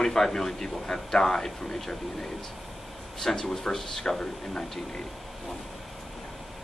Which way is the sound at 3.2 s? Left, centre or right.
Centre.